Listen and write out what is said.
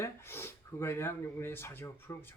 그거에 대한 6 내지 45%